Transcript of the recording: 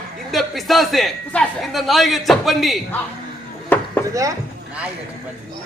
இந்த பிசாசு, இந்த நாயகச்ச பண்ணி.